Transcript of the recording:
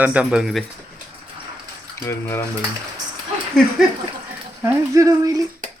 வந்துட்டான் பாருங்க. இதே பாருங்க, வரான் பாருங்க. ஆச்சுடா மயிலு.